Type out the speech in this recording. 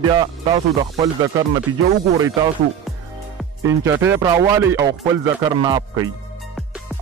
بیا تاسو د خپل ذکر نتیجه وګورئ. تاسو انچ ټیپ راوالئ او خپل ذکر ناپ کړئ.